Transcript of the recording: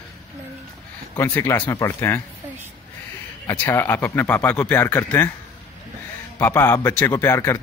कौन सी क्लास में पढ़ते हैं? अच्छा, आप अपने पापा को प्यार करते हैं? पापा, आप बच्चे को प्यार करते?